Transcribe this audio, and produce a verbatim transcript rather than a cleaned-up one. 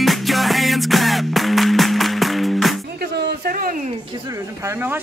Make your hands clap. 이분께서 새로운 기술을 요즘 발명하셨.